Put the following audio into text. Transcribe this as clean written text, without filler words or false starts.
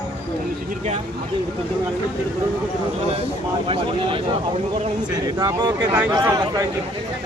ശരി, അപ്പോൾ okay, thank you so much, thank you.